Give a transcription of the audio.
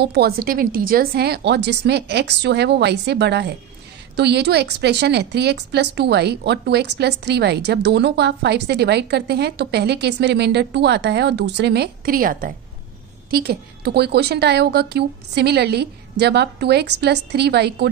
Positive integers हैं और जिसमें x जो है वो y से बड़ा है। तो ये जो एक्सप्रेशन है 3x plus 2y और 2x plus 3y, जब दोनों को आप 5 से डिवाइड करते हैं तो पहले केस में रिमाइंडर 2 आता है और दूसरे में 3 आता है। ठीक है, तो कोई क्वोशेंट आया होगा q। Similarly जब आप 2x plus 3y को